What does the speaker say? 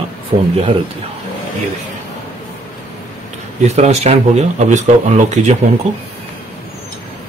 Phone जो है रख दिया। ये देखिए इस तरह स्टैंड हो गया। अब इसका अनलॉक कीजिए फोन को।